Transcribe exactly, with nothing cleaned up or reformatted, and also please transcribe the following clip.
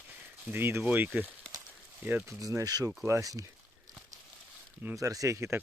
Дві двойки. Я тут знайшов класні. Ну, зараз я їх і так.